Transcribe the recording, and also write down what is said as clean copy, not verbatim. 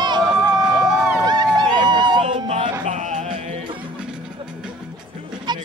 Stole my bike.